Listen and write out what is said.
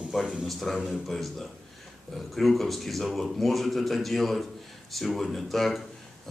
Покупать иностранные поезда. Крюковский завод может это делать сегодня так.